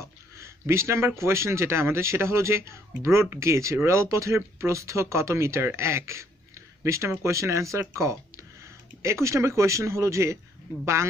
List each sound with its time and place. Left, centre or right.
0.0 s a man's voice: right